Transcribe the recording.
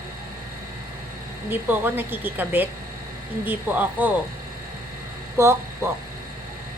Hindi po ako nakikikabit. Hindi po ako pokpok.